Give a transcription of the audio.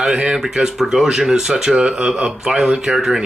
Out of hand because Prigozhin is such a violent character and